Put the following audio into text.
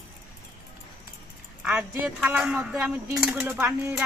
আর যে থালার মধ্যে আমি ডিমগুলো বানিয়ে